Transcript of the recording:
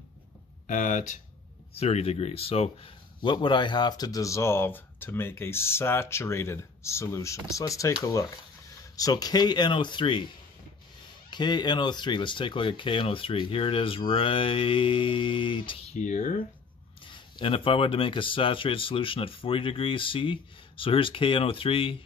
at 30 degrees. So what would I have to dissolve to make a saturated solution? So let's take a look. So KNO3, let's take a look at KNO3. Here it is right here. And if I wanted to make a saturated solution at 40 degrees C, so here's KNO3,